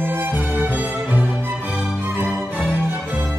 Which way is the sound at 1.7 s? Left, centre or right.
Centre.